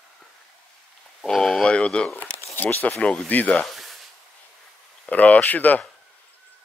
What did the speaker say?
Od Mustafinog dida Rašida.